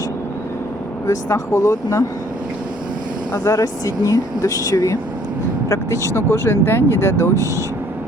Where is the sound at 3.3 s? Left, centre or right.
Left.